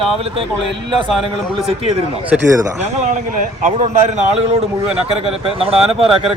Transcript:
രാവിലത്തേക്കുള്ള എല്ലാ സാധനങ്ങളും പുള്ളി സെറ്റ് ചെയ്തിരുന്നു. സെറ്റ് ചെയ്തിരുന്ന. ഞങ്ങളാണെങ്കിൽ അവിടെ ഉണ്ടായിരുന്ന ആളുകളോട് മുഴുവൻ അക്കരെ നമ്മുടെ ആനപ്പാറ അക്കരെ.